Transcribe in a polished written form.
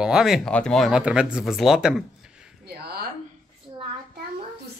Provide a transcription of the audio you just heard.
Mami, ati mami imate med v zlatem. Ja. Zlatem. Tu.